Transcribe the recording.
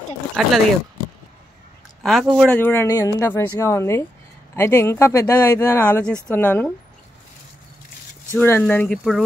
అట్లా తీయకు. ఆకు కూడా చూడండి ఎంత ఫ్రెష్గా ఉంది. అయితే ఇంకా పెద్దగా అవుతుందని ఆలోచిస్తున్నాను. చూడండి దానికి ఇప్పుడు.